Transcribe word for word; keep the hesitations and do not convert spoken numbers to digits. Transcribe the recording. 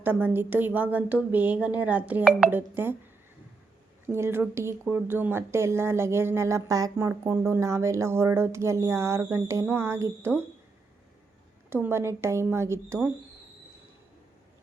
ಬಂದಿತ್ತು. ಇವಾಗಂತೂ ಬೇಗನೆ ರಾತ್ರಿ ಆಗಿಬಿಡುತ್ತೆ. ಎಲ್ಲರೂ ಟೀ ಕುಡಿದು ಮತ್ತೆ ಎಲ್ಲ ಲಗೇಜ್ನೆಲ್ಲ ಪ್ಯಾಕ್ ಮಾಡಿಕೊಂಡು ನಾವೆಲ್ಲ ಹೊರಡೋತ್ತಿಗೆ ಅಲ್ಲಿ ಆರು ಗಂಟೆನೂ ಆಗಿತ್ತು. ತುಂಬಾ ಟೈಮ್ ಆಗಿತ್ತು.